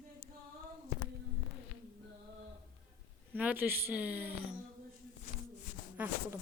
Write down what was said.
Neredesin? Heh, buldum.